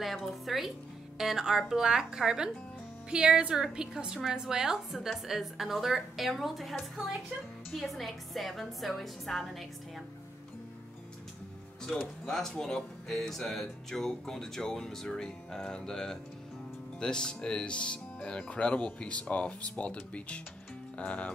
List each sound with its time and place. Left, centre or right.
0.0 s a woman's voice: centre
11.8 s speech: centre